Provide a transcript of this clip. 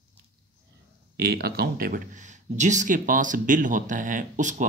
A account debit. जिसके पास bill होता है उसको।